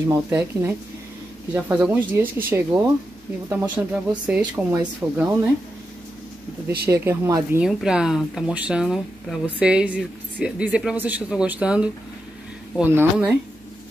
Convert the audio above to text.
Esmaltec, né? Que já faz alguns dias que chegou e eu vou estar mostrando pra vocês como é esse fogão, né? Eu deixei aqui arrumadinho pra tá mostrando pra vocês e dizer pra vocês que eu tô gostando ou não, né?